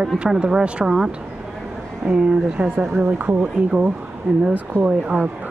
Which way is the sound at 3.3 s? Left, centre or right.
Centre.